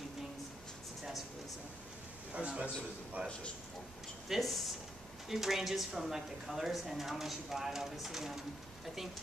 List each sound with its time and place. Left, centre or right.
2.3 s a man's voice: right
4.3 s speech: centre